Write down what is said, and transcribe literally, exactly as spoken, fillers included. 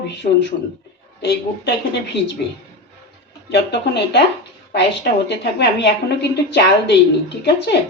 ভীষণ সুন্দর। তো এই গুড়টা এখানে ভিজবে যতক্ষণ এটা পায়েসটা হতে থাকবে। আমি এখনও কিন্তু চাল দেইনি, ঠিক আছে?